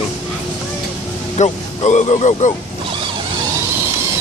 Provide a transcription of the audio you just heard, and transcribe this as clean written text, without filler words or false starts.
Go, go, go, go, go, go.